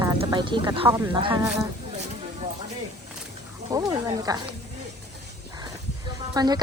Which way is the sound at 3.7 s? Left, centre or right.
Centre.